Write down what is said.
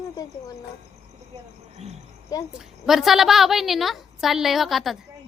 त्यांचे म्हणणं त्यांचं. बरं चला भावा बहिणीनं, चाललंय हो का आता.